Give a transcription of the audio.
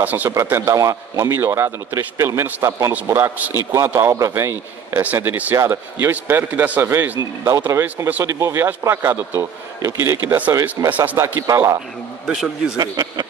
O senhor pretende dar uma melhorada no trecho, pelo menos tapando os buracos enquanto a obra vem sendo iniciada? E eu espero que dessa vez, da outra vez começou de Boa Viagem para cá, doutor. Eu queria que dessa vez começasse daqui para lá. Deixa eu lhe dizer.